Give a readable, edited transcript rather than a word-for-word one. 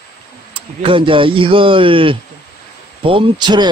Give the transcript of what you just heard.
그 이제 이걸 봄철에.